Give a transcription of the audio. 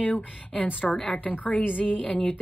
And start acting crazy, and you